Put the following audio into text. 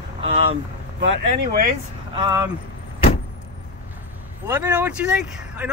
But anyways, let me know what you think. I know.